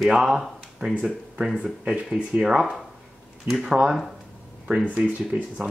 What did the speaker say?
R brings the edge piece here up. U prime brings these two pieces on.